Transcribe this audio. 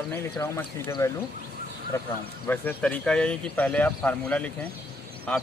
नहीं लिख रहा हूँ, मैं सीधे वैल्यू रख रहा हूँ। वैसे तरीका यही है कि पहले आप फार्मूला लिखें, आप।